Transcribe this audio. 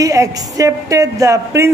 Accepted the.